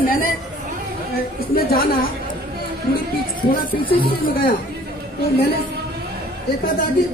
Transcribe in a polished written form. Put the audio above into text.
मैंने इसमें जाना, थोड़ा पीछे में गया तो मैंने देखा था कि।